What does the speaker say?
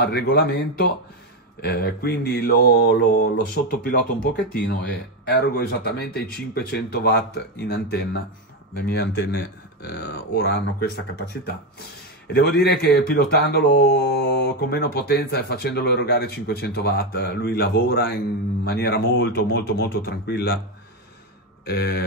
Al regolamento, quindi lo sottopiloto un pochettino e erogo esattamente i 500 watt in antenna. Le mie antenne ora hanno questa capacità e devo dire che pilotandolo con meno potenza e facendolo erogare 500 watt, lui lavora in maniera molto molto molto tranquilla.